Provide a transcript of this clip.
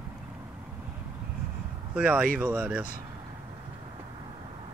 Look how evil that is.